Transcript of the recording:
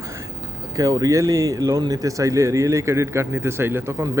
কেউ really loan নিতে চাইলে, really credit card নিতে চাইলে তখন।